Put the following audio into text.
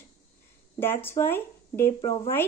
That's why they provide.